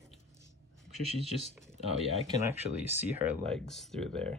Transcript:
I'm sure she's just, oh yeah, I can actually see her legs through there.